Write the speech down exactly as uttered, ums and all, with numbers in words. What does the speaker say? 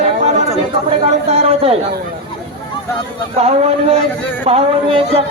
कपडे काढून तयार होते. बावन्न बावन्न.